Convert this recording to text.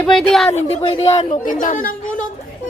Pwede yan, hindi pwede yan. Okay lang. Ng bunot.